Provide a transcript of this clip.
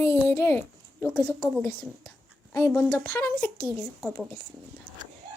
얘를 이렇게 섞어보겠습니다. 아니, 먼저 파란색끼리 섞어보겠습니다.